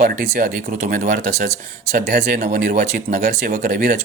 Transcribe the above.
पार्टीचे अधिकृत उमेदवार तसंच सध्याचे नवनिर्वाचित नगरसेवक रवी.